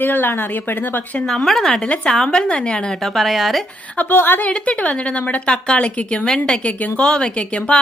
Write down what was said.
പേരുകളിലാണ് അറിയപ്പെടുന്നത്. പക്ഷെ നമ്മുടെ നാട്ടിലെ ചാമ്പൽ തന്നെയാണ് കേട്ടോ പറയാറ്. അപ്പോൾ അത് എടുത്തിട്ട് വന്നിട്ട് നമ്മുടെ തക്കാളിക്കും വെണ്ടയ്ക്കും കോവയ്ക്കും.